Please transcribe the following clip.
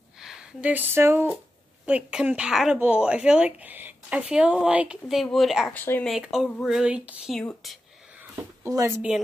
They're so, like, compatible. I feel like they would actually make a really cute lesbian.